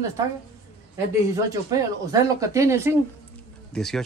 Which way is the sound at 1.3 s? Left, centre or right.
Centre.